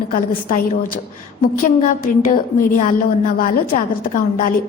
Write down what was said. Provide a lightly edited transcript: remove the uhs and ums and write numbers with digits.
కలిగిస్తాయి ఈరోజు. ముఖ్యంగా ప్రింట్ మీడియాలో ఉన్న వాళ్ళు జాగ్రత్తగా ఉండాలి.